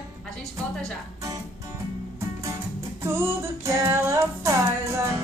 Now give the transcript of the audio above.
A gente volta já. Tudo que ela faz.